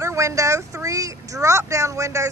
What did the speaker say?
Window, 3 drop-down windows.